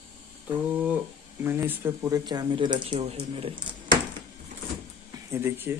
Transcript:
तो मैंने इस पे पूरे कैमरे रखे हुए हैं मेरे, ये देखिए।